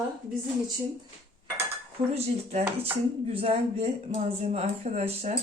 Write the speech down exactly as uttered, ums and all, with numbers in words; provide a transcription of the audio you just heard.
Bizim için, kuru ciltler için güzel bir malzeme arkadaşlar.